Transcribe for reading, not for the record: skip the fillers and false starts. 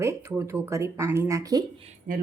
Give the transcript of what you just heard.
થોડું થોડું કરી પાણી નાખી ને.